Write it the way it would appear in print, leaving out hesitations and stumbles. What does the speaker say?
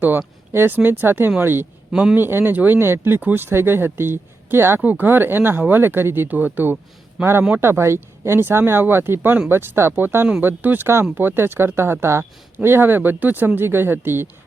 એ સ્મિત સાથે મળી. મમ્મી એને જોઈને એટલી ખુશ થઈ ગઈ હતી કે આખું ઘર એના હવાલે કરી દીધું હતું. મારા મોટા ભાઈ એની સામે આવવાથી પણ બચતા, પોતાનું બધું જ કામ પોતે જ કરતા હતા. એ હવે બધું જ સમજી ગઈ હતી.